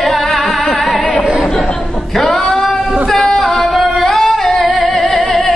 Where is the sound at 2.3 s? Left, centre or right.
Centre.